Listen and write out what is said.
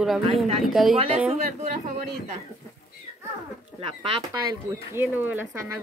Bien picadita. ¿Cuál es su verdura favorita? La papa, el güisquil, la zanahoria.